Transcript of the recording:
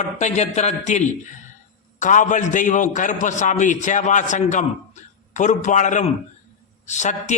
ஒட்டன்சத்திரத்தில் காவல் தெய்வம் கருப்பசாமி சேவா சங்கம் பொறுப்பாளரும் சத்திய.